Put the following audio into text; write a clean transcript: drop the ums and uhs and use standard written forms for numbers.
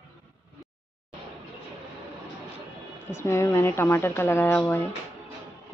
इसमें भी मैंने टमाटर का लगाया हुआ है।